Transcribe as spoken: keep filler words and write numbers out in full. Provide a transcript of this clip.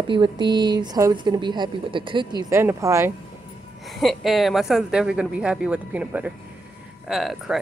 Happy with these. Hubby's gonna be happy with the cookies and the pie. And my son's definitely gonna be happy with the peanut butter uh, crunch.